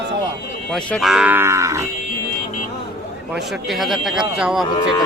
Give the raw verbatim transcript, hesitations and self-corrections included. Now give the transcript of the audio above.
পঁয়ষট্টি, পঁয়ষট্টি হাজার টাকা চাওয়া হচ্ছে এটা।